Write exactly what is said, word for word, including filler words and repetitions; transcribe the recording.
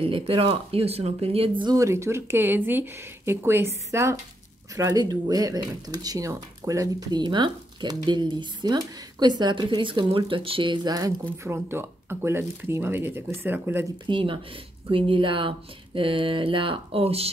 Però io sono per gli azzurri, turchesi, e questa fra le due, ve la metto vicino quella di prima, che è bellissima. Questa la preferisco, è molto accesa eh, in confronto a quella di prima. Vedete, questa era quella di prima, quindi la, eh, la Ocean.